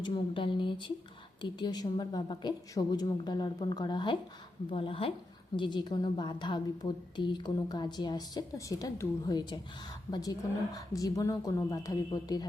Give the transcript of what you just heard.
মুগ ডাল নিয়েছি। তৃতীয় সোমবার বাবাকে সবুজ মুগ ডাল অর্পণ করা হয়। বলা হয় যে যে কোনো বাধা বিপত্তি কোনো কাজে আসছে তো সেটা দূর হয়ে যায়, বা যে কোনো জীবনেও কোনো বাধা বিপত্তি।